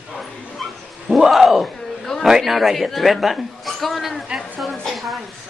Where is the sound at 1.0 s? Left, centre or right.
Centre.